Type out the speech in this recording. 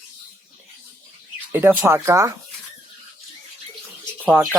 এটা ফাঁকা ফাঁকা।